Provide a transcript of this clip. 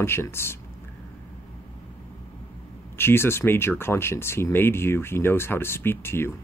Conscience. Jesus made your conscience. He made you. He knows how to speak to you.